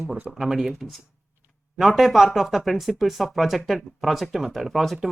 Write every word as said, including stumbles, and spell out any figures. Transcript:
കൊടുക്കും, remedial teaching. Not a part of the principles of projected project method. Project.